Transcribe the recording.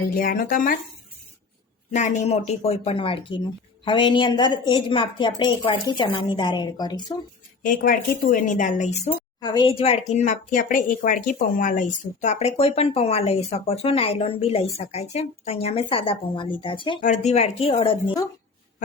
લેવાનું તમારે નાની મોટી કોઈ પણ વાડકીનું. હવે એની અંદર એ જ માપથી આપણે એક વાડકી ચણાની દાળ એડ કરીશું. એક વાડકી તુવેરની દાળ લઈશું. હવે એ જ વાડકીના માપથી આપણે એક વાડકી પૌવા લઈશું. તો આપણે કોઈ પણ પૌવા લઈ શકો છો, નાયલોન બી લઈ શકાય છે. તો અહીંયા મેં સાદા પૌવા લીધા છે. અડધી વાડકી અડદની.